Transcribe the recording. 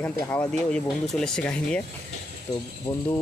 এখান থেকে হাওয়া দিয়ে ওই যে বন্ধু চলে এসেছে গাড়ি নিয়ে। তো বন্ধু।